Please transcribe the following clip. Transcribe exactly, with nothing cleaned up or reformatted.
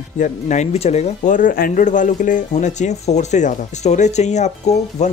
या नाइन भी चलेगा। और एंड्रॉइड वालों के लिए होना चाहिए फोर से ज़्यादा। स्टोरेज चाहिए आपको।